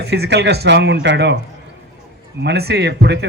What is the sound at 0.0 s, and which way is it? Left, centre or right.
A man's voice, right.